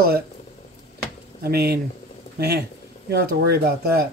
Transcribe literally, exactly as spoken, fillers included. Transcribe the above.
It. I mean, man, you don't have to worry about that.